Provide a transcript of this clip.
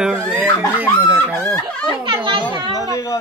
El mismo se acabó. No digo.